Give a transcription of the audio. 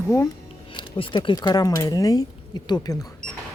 Ось такий карамельний і топінг.